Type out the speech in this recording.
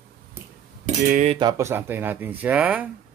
Okay, tapos antayin natin siya.